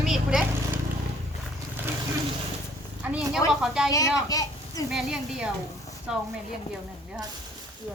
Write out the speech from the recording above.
มีดกูเด้ อันนี้ยังบ่เข้าใจพี่น้อง แม่เลี้ยงเดี่ยวสอง แม่เลี้ยงเดี่ยวหนึ่งเด้อครับ